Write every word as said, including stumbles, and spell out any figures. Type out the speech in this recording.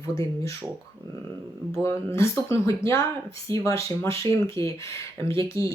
В один мішок. Бо наступного дня всі ваші машинки, м'які.